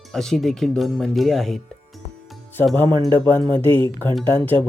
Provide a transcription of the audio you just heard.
अशी देखील दोन मंदिरे आहेत. सभामंडपांमध्ये घंटांच्या.